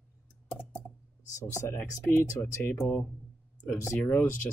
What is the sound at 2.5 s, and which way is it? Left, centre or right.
Speech, left.